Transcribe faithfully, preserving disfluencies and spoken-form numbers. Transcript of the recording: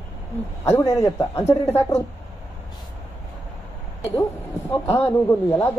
అది కూడా నేనే చెప్తా. అన్సర్టనిటీ ఫ్యాక్టర్ లేదు. ఓకే. నువ్వు నువ్వు ఎలా.